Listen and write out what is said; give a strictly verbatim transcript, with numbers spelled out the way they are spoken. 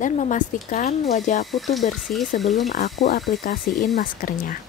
Dan memastikan wajah aku tuh bersih sebelum aku aplikasiin maskernya.